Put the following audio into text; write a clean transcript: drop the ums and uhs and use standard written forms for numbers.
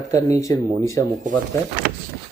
সাক্ষাৎকার নিয়েছেন মনীষা মুখোপাধ্যায়।